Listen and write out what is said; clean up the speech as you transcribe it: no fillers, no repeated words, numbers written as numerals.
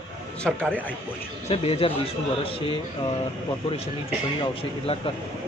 સરકારે આપ્યો છે. સાહેબ, 2020નું વર્ષ છે, કોર્પોરેશનની ચૂંટણીઓ આવશે, કેટલાક.